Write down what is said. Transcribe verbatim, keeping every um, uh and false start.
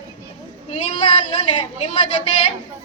ನಿಮ್ಮನ್ನು ನೆ- ನಿಮ್ಮ ಜೊತೆ.